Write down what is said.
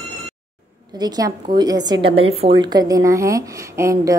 तो देखिए आपको ऐसे डबल फोल्ड कर देना है एंड।